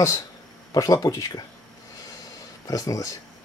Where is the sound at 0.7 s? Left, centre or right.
Left.